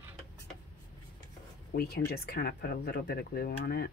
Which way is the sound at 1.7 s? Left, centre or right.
Left.